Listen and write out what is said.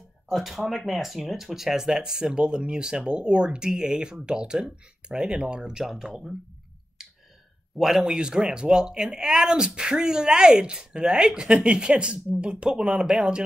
atomic mass units, which has that symbol, the mu symbol, or DA for Dalton, right, in honor of John Dalton. Why don't we use grams? Well, an atom's pretty light, right? You can't just put one on a balance.